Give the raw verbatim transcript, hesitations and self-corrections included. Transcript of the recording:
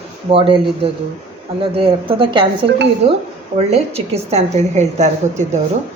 ಬಾಡಿಯಲ್ಲಿದ್ದದ್ದು. ಅಲ್ಲದೆ ರಕ್ತದ ಕ್ಯಾನ್ಸರ್ಗೂ ಇದು ಒಳ್ಳೆ ಚಿಕಿತ್ಸೆ ಅಂತೇಳಿ ಹೇಳ್ತಾರೆ ಗೊತ್ತಿದ್ದವರು.